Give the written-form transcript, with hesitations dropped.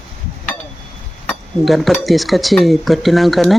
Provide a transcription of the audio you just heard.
గణపతి తీసుకొచ్చి పెట్టినాకనే.